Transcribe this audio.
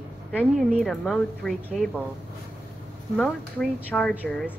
Then you need a Mode 3 cable. Mode 3 charger is